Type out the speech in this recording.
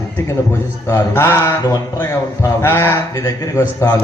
చెట్టు కింద పోషిస్తారు. నువ్వు ఒంటరిగా ఉంటావు, నీ దగ్గరికి వస్తాను.